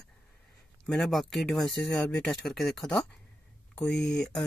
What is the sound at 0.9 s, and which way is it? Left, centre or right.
Speech, centre.